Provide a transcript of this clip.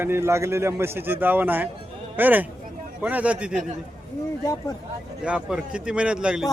आणि लागलेल्या म्हशीची दावण आहे. अरे, कोण्या जाती ते तिची? जापर. जापर. किती महिन्यात लागली?